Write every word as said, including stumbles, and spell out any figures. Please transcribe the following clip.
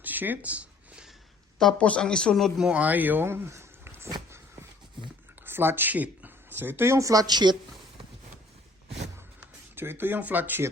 Sheets. Tapos ang isunod mo ay yung flat sheet. So ito yung flat sheet. So ito yung flat sheet.